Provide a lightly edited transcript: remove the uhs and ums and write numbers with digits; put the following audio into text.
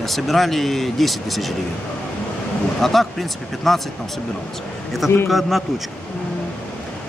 Собирали 10 тысяч гривен. Вот. А так, в принципе, 15 там собиралось. Это только одна точка.